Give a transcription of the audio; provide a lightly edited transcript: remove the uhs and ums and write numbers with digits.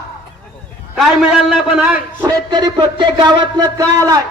काय मिळालं नाही, पण हा शेतकरी प्रत्येक गावातनं का आलाय?